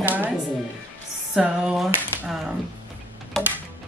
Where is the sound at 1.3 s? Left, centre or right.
Centre.